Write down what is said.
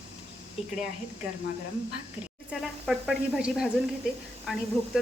इकडे आहेत गरमागरम भाकरी. चला, पटपट ही भजी भाजून घेते आणि भूक तर.